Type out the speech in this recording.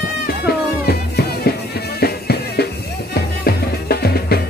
हो.